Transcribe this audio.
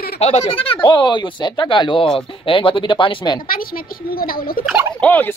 How about you? Oh, you said Tagalog. And what would be the punishment? The punishment is munggo na ulo. Oh, you